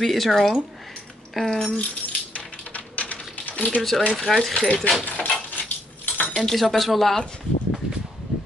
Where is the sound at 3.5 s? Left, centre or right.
Left.